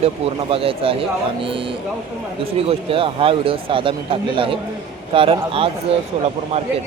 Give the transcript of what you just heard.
Video पूर्ण बघायचा आहे. आणि दुसरी गोष्ट, हा व्हिडिओ साधा मी टाकलेला आहे, कारण आज सोलापूर मार्केट.